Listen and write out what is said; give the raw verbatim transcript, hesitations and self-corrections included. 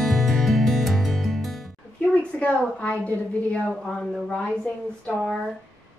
A few weeks ago, I did a video on the Rising Star.